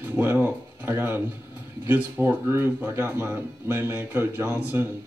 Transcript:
Well, I got a good support group. I got my main man, Coach Johnson.